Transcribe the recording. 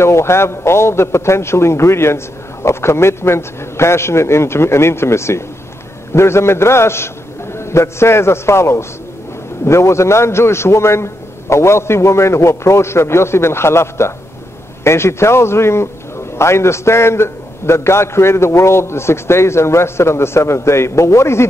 That will have all the potential ingredients of commitment, passion, and intimacy. There's a midrash that says as follows. There was a non-Jewish woman, a wealthy woman, who approached Rabbi Yossi ben Halafta. And she tells him, I understand that God created the world in 6 days and rested on the seventh day. But what is he